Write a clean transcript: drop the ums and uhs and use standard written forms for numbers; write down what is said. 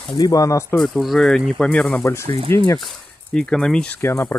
Либо она стоит уже непомерно больших денег, и экономически она